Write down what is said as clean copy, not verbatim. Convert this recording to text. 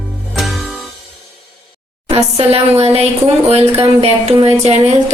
আসসালামু আলাইকুম, welcome back to my channel.